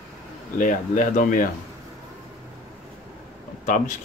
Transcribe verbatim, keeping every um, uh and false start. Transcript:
Lerdo, lerdão mesmo. O tablet.